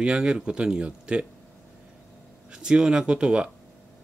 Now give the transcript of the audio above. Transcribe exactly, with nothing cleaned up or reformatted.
り上げることによって、必要なことは。